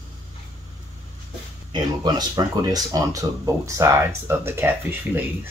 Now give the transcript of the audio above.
And we're going to sprinkle this onto both sides of the catfish fillets.